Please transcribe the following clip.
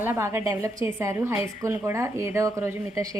బాగా డెవలప్ చేశారు హై స్కూల్ని కూడా. ఏదో ఒక రోజు మీతో.